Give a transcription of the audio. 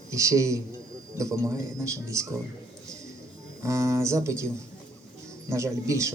І ще й допомагає нашим військовим. А запитів, на жаль, більше.